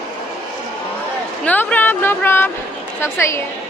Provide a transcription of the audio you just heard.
No problem, no problem, सब सही है।